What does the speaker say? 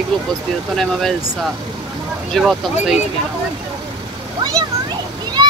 Gluposti, da to nema veze sa životom, sa istinom.